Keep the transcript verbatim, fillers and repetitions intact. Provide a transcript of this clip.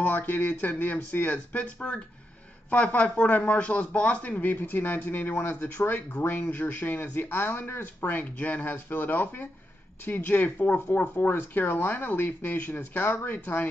Hawk eighty-eight ten D M C has Pittsburgh. five five four nine Marshall has Boston. V P T nineteen eighty-one has Detroit. Granger Shane has the Islanders. Frank Jen has Philadelphia. T J four four four is Carolina. Leaf Nation is Calgary. Tiny